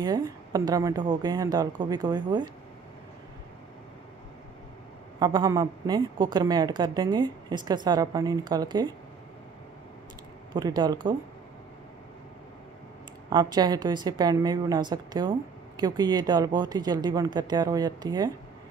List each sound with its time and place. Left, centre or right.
0.0 s a woman's voice: centre
5.2 s a woman's voice: centre
10.5 s speech: centre
13.3 s a woman's voice: centre